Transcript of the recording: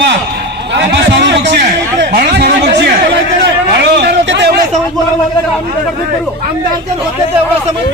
आपण सर्वपक्षीय आहे बाळू, सर्वपक्षीय आहे बाळू. आमदार जर होते तर एवढा समज.